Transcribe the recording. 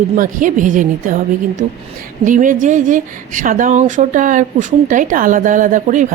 মাখিয়ে ভেজে নিতে হবে। কিন্তু ডিমের যে সাদা অংশটা আর কুসুমটা, এটা আলাদা আলাদা করেই।